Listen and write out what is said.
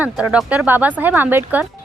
नंतर डॉक्टर बाबासाहेब आंबेडकर.